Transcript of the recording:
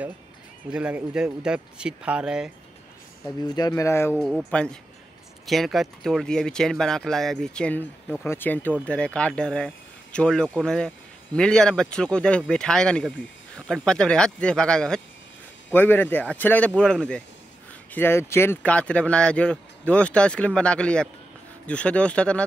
उधर लगे, उधर उधर सीट फाड़ रहे। अभी उधर मेरा वो चेन का तोड़ दिया, अभी चेन बना के लाया, अभी चेन लोग चेन तोड़ दे रहे, काट दे रहे। चोर लोग को ने मिल जाना बच्चों को उधर बैठाएगा नहीं कभी, कन पता हाथ दे भगाएगा हट, कोई भी रहते अच्छे लगते बुरा लगने थे। सीधा चेन काट रहे बनाया, जो दोस्त था उसके लिए बना के लिया, दूसरा दोस्त था ना।